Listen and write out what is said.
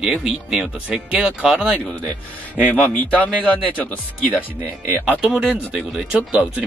F1.4 と設計が変わらないということで、まあ見た目がね、ちょっと好きだしね、アトムレンズということで、ちょっとは映り